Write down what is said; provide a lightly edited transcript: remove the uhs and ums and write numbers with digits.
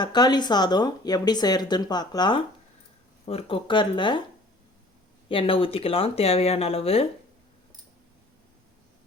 தக்காளி சாதம் எப்படி செய்கிறதுன்னு பார்க்கலாம். ஒரு குக்கரில் எண்ணெய் ஊற்றிக்கலாம், தேவையான அளவு.